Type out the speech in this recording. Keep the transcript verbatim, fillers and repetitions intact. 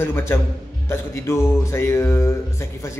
Selalu macam tak cukup tidur, saya sacrifice.